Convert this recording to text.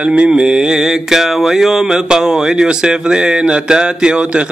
ממך. ויאמר פרעה אל יוסף ראה נתתי אותך.